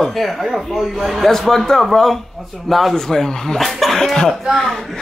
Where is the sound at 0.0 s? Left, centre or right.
Centre.